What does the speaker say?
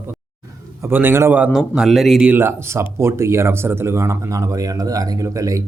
അപ്പോൾ നിങ്ങളുടെ ഭാഗത്തുനിന്നും നല്ല രീതിയിലുള്ള സപ്പോർട്ട് ഈ ഒരു അവസരത്തിൽ വേണം എന്നാണ് പറയാനുള്ളത്. ആരെങ്കിലുമൊക്കെ ലൈക്ക്